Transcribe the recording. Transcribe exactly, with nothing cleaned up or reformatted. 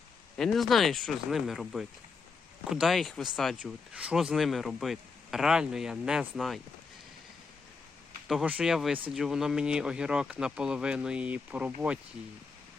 Я не знаю, що з ними робити. Куди їх висаджувати? Що з ними робити? Реально я не знаю. Того, що я висаджу, воно мені огірок наполовину і по роботі.